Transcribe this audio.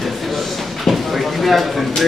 Regina Contreras.